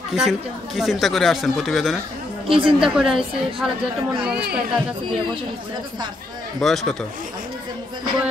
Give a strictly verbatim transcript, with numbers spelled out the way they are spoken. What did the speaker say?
কি কি চিন্তা করে আসছেন প্রতিবেদনে? কি চিন্তা করে আসছে, ভালো যে একটা মন মানুষ পায় তার কাছে বিয়ে বসার ইচ্ছা আছে। বয়স কত?